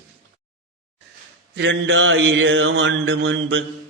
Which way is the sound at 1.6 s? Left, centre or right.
Right.